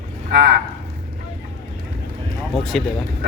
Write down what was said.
60 ได้ปะ